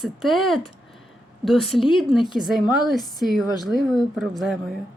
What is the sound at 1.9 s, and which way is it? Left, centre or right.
Speech, centre.